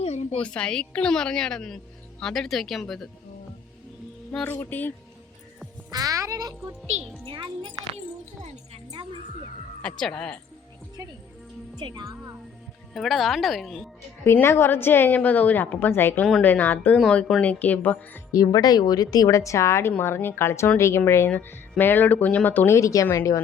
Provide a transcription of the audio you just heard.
ഓ, cycle മറിഞ്ഞടന്ന് അതെടുത്ത് വെക്കാൻ പോയത്. മാറു കുട്ടി. ആരുടെ കുട്ടി? ഞാൻ നിന്നെക്കാട്ടി മൂത്തതാണ്, കണ്ടാ മനസ്സിലാ. അച്ചടാ. അച്ചടാ. എവിടെ താണ്ട വീണു. പിന്നെ കുറച്ച് കഴിഞ്ഞപ്പോൾ ഒരു അപ്പൂപ്പൻ സൈക്കിളും കൊണ്ടുവന്നു. അത് നോക്കിക്കൊണ്ട് നിൽക്കുമ്പോൾ ഇവിടെ ഒരുത്തി ഇവിടെ ചാടി മറിഞ്ഞ് കളിച്ചുകൊണ്ടിരിക്കുമ്പോഴേന്ന് മേളോട് കുഞ്ഞമ്മ തുണി വിരിക്കാൻ വേണ്ടി വന്നു.